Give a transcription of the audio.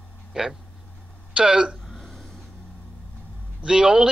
Okay. So the only